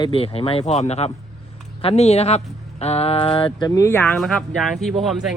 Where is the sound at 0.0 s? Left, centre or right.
Centre.